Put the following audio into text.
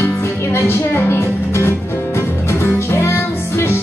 И начальник. Чем смешно.